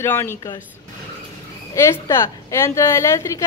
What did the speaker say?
Electrónicas. Esta é a entrada eléctrica.